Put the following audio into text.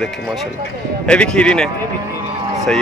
دیکھیں ماشاءاللہ، ایہہ وی کھیری نیں۔ صحیح۔